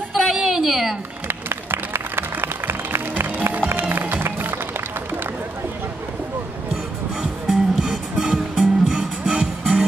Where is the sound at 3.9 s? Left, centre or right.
Right.